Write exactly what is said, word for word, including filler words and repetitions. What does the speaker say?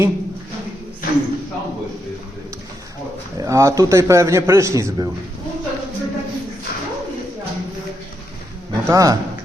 A tutaj pewnie prysznic był. Kurczę, to tutaj taki stół jest jakby. No tak.